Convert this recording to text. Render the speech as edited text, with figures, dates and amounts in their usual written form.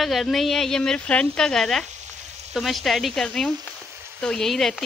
घर नहीं है, ये मेरे फ्रेंड का घर है। तो मैं स्टडी कर रही हूँ, तो यहीं रहती।